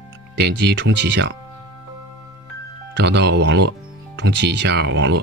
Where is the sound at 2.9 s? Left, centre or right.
Right.